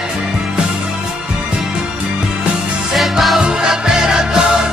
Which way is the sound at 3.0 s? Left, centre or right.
Centre.